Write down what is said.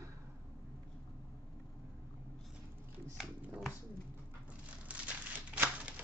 Casey Nelson.